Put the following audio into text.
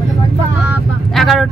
11।